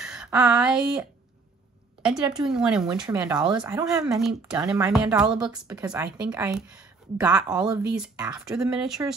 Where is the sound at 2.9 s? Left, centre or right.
Centre.